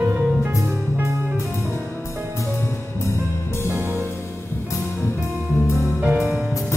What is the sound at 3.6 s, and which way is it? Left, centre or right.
Music, right.